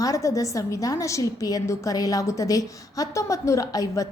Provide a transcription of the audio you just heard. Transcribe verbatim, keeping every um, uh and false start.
ಭಾರತದ ಸಂವಿಧಾನ ಶಿಲ್ಪಿ ಎಂದು ಕರೆಯಲಾಗುತ್ತದೆ. ಹತ್ತೊಂಬತ್ತು ನೂರ ಐವತ್ತು.